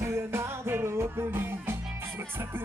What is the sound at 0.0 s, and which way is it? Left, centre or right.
Music, right.